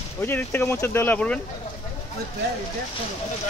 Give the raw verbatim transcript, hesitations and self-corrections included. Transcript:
ওই যে দিক থেকে মোচড় দেওয়া পড়বেন।